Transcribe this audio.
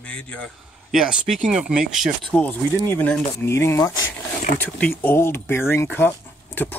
Made, yeah. Yeah, speaking of makeshift tools, we didn't even end up needing much. We took the old bearing cup to put